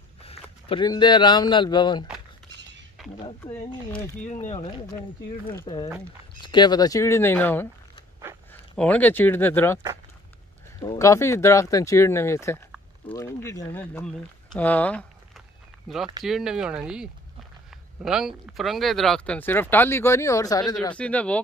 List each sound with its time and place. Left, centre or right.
0.2 s speech: left
3.0 s a sound: centre
3.4 s speech: centre
8.7 s speech: centre
10.8 s speech: centre